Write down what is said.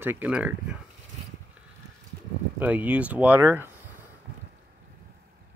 Taking our used water.